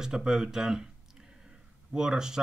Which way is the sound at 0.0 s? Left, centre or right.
Centre.